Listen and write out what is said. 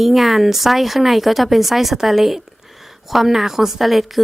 งานไส้ข้างในก็จะเป็นไส้สแตนเลส ความหนาของสแตนเลสคือ